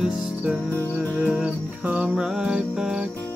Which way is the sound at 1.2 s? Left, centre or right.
Centre.